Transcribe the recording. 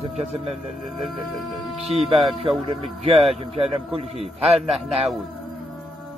مشات لهم الكسيبه، مشاو لهم الدجاج، مشى لهم كل شيء، بحالنا حنا عاود.